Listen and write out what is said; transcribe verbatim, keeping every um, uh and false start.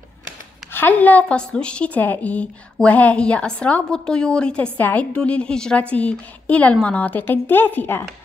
حل فصل الشتاء، وها هي أسراب الطيور تستعد للهجرة إلى المناطق الدافئة.